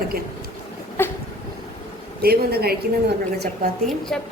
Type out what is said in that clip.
ദൈവം എന്താ കഴിക്കുന്നതെന്ന് പറഞ്ഞത്? ചപ്പാത്തിയും.